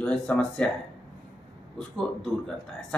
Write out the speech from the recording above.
जो है समस्या है उसको दूर करता है।